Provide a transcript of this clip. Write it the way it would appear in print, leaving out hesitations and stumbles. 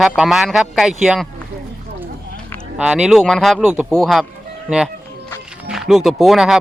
ครับประมาณครับใกล้เคียง นี่ลูกมันครับ ลูกตัวปูครับ เนี่ย ลูกตัวปูนะครับ